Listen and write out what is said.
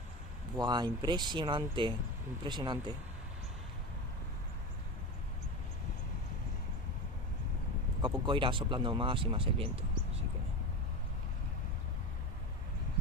Buah, impresionante, impresionante. Poco a poco irá soplando más y más el viento, así que...